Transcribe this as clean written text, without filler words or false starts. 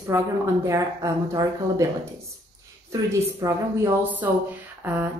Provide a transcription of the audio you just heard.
Program on their motorical abilities. Through this program, we also